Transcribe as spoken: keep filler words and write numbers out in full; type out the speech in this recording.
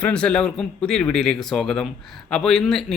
Friends, എല്ലാവർക്കും പുതിയൊരു വീഡിയോയിലേക്ക് സ്വാഗതം. അപ്പോൾ ഇന്ന്.